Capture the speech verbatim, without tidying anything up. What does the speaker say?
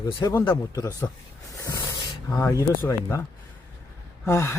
이거 세 번 다 못 들었어. 아, 이럴 수가 있나? 아.